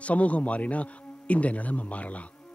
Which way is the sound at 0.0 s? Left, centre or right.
Left.